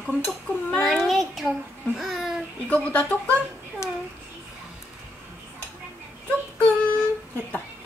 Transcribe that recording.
그럼 조금만. 많이 더. 응. 이거보다 조금? 응. 조금 됐다.